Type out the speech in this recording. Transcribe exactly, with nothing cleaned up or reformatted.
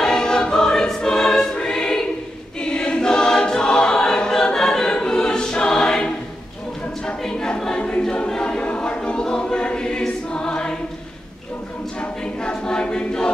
The golden spurs ring. In the dark, the leather boots shine. Don't come tapping at my window, now your heart no longer is mine. Don't come tapping at my window.